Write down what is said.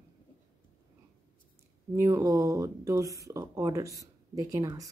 New those orders they can ask.